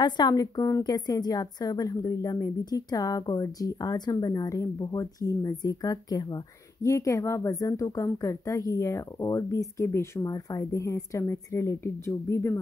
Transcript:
अस्सलाम वालेकुम, कैसे हैं जी आप सब? अल्हम्दुलिल्लाह मैं भी ठीक ठाक। और जी आज हम बना रहे हैं बहुत ही मज़े का कहवा। ये कहवा वज़न तो कम करता ही है और भी इसके बेशुमार फ़ायदे हैं। स्टमक से रिलेटेड जो भी बीमारी।